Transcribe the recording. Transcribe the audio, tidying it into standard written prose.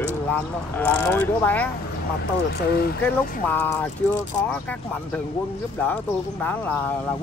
Là nuôi đứa bé mà từ cái lúc mà chưa có các mạnh thường quân giúp đỡ tôi cũng đã là.